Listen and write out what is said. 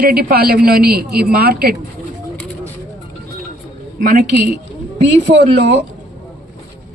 రెడ్డిపాలెంలోని ఈ మార్కెట్ మనకి P4లో.